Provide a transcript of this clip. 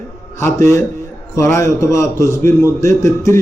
হাতে কড়াই অথবা তসবির মধ্যে 33।